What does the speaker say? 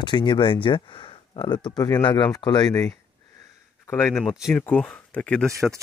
Raczej nie będzie, ale to pewnie nagram w kolejnym odcinku takie doświadczenie.